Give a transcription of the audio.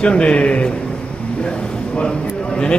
De